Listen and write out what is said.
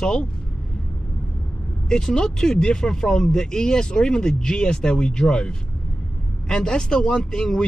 It's not too different from the ES or even the GS that we drove. And that's the one thing we